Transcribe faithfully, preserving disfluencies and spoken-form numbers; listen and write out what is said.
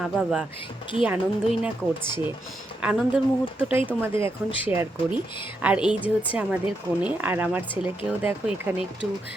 বাবা কি আনন্দই না করছে। আনন্দের মুহূর্তটাই তোমাদের এখন শেয়ার করি। আর এই যে হচ্ছে আমাদের কোণে, আর আমার ছেলেকেও দেখো এখানে একটু।